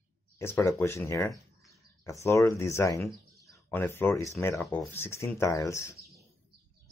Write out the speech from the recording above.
As per the question here, a floral design on a floor is made up of 16 tiles.